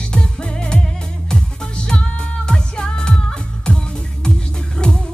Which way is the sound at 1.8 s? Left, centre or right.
Left.